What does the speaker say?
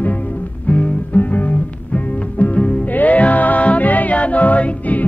E à meia-noite.